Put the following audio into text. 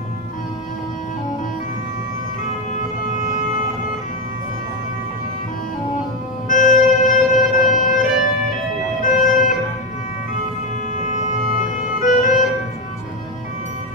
(no speech)